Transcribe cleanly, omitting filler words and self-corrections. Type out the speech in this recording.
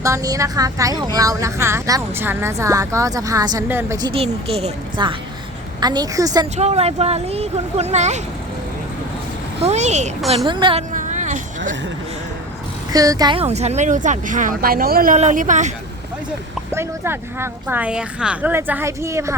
ตอนนี้นะคะไกด์ของเรานะคะและของฉันนะจ๊ะก็จะพาฉันเดินไปที่ดินเกตจ้ะ อันนี้คือ Central Library คุ้นๆไหม เฮ้ย เหมือนเพิ่งเดินมา คือไกด์ของฉันไม่รู้จักทางไปน้องเร็วๆเร็วรีบมา ไม่รู้จักทางไปอะค่ะ ก็เลยจะให้พี่พา